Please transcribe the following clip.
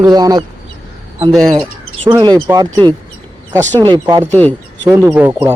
அந்த சூழ்நிலையை பார்த்து, கஷ்டங்களை பார்த்து சோர்ந்து போகக்கூடாது.